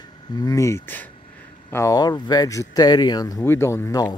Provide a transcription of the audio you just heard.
meat or vegetarian, we don't know.